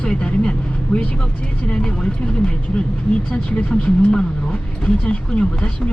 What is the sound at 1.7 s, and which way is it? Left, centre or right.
Speech, centre.